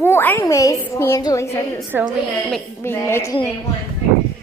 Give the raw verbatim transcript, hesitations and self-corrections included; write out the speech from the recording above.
Well, anyways, me and Jaleesa are so be making.